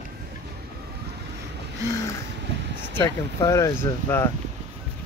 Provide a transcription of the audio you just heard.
Just taking photos of.